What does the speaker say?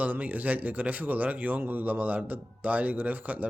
Kullanımı özellikle grafik olarak yoğun uygulamalarda dahili grafik kartlar.